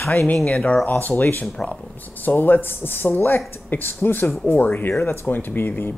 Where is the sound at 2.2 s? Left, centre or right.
Left.